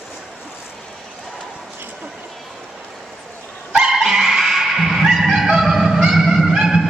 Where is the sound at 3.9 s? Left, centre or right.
Centre.